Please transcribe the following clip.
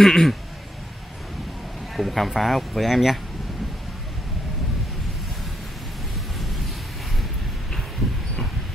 Cùng khám phá với em nhé.